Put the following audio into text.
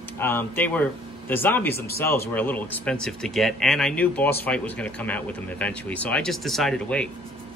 The zombies themselves were a little expensive to get, and I knew Boss Fight was going to come out with them eventually, so I just decided to wait.